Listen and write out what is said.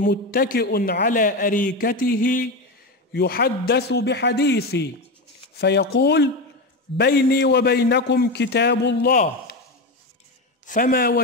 متكئ على أريكته يحدث بحديث فيقول: بيني وبينكم كتاب الله، فما.